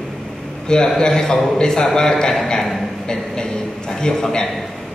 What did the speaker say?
เพื่อให้เขาได้ทราบว่าการทำงานในสถานที่ของเขาเนี่ย